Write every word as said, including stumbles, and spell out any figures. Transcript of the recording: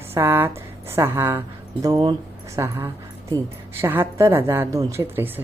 सात सहा दोन सहा तीन, शहात्तर हजार दोनशे त्रेसष्ट.